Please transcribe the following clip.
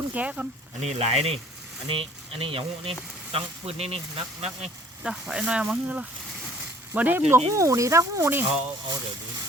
แกะก่อน อันนี้หลายนี่ อันนี้อย่างหู้นี่ ตั้งปืนนี่ นี่ นัก นักนี่ จ้ะ ไอ้น้อยเอามาหื้อละ บ่ได้ บ่ฮู้นี่ ถ้าฮู้นี่ เอา เดี๋ยวนี้